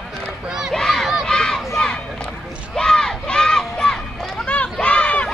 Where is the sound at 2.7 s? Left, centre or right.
Centre.